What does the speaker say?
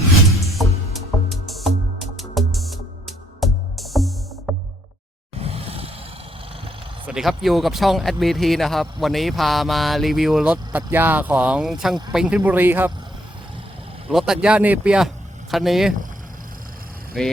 สวัสดีครับอยู่กับช่อง @bt นะครับ วันนี้พามารีวิวรถตัดหญ้าของช่างปิงเพชรบุรีครับ รถตัดหญ้าเนเปียคันนี้ นี่